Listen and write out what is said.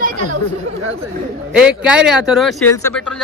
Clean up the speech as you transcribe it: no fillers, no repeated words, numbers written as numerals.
ए काय रे अथर्व, शेलचं पेट्रोल.